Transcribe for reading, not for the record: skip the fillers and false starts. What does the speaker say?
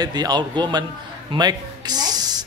The old woman makes.